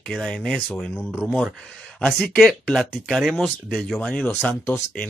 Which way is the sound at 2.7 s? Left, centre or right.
Centre.